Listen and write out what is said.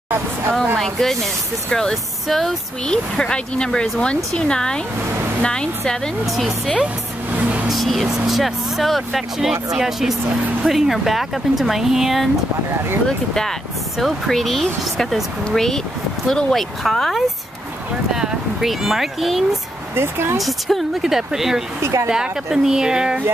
Oh my goodness, this girl is so sweet. Her ID number is 1299726. She is just so affectionate. See how she's putting her back up into my hand. Look at that, so pretty. She's got those great little white paws. Great markings. This guy? She's doing, look at that, putting her back up in the air.